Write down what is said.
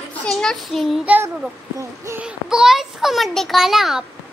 से ना सुंदर रखूं, बॉयज को मत दिखाना आप।